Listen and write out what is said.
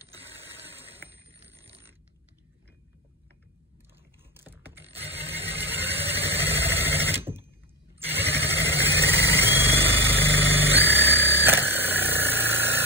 (no speech)